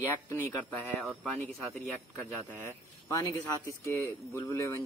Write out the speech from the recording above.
React नहीं करता है और पानी के साथ रिएक्ट कर जाता है। पानी के साथ इसके बुलबुले बन।